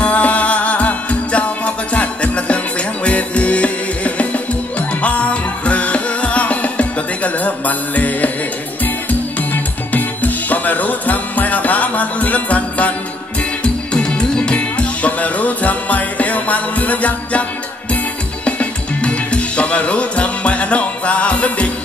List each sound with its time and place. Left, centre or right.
0.0 s music: left
9.5 s music: left
13.9 s music: centre